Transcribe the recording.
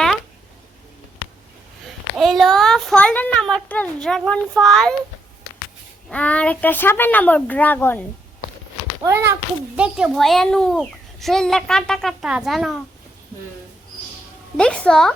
এলো ফলটার নাম একটা ড্রাগন ফল, আর একটা সাপের নাম ড্রাগন। ওরা না খুব দেখতে ভয়ানক, শরীরটা কাটা কাটা, জানো? দেখছো?